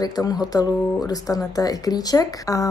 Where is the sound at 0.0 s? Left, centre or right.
Left.